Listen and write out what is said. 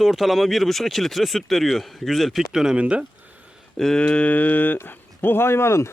Ortalama 1,5-2 litre süt veriyor güzel pik döneminde. Bu hayvanın